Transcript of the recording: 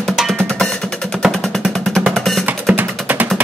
(no speech)